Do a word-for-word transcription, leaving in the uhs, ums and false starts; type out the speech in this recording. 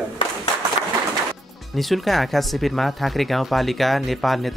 निशुल्क आँखा शिविरमा थाक्रे गाउँपालिका, नेपाल नेत्र।